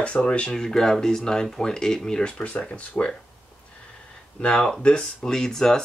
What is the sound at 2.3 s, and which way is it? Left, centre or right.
Speech, left.